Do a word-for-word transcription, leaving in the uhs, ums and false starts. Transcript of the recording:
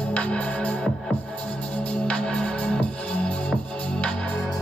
(no speech)